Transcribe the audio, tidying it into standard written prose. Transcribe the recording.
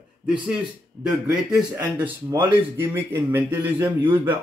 This is the greatest and the smallest gimmick in mentalism used by